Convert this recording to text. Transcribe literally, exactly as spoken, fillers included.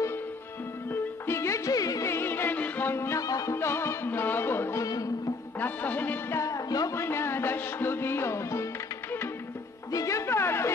دیگه چیزی نمی‌خوام، نه آفتاب نه بارون، نه ساحل دریا و نه دشت و بیابون. دیگه.